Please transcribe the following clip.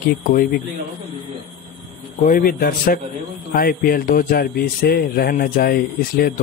कि कोई भी दर्शक IPL 2020 से रह न जाए, इसलिए।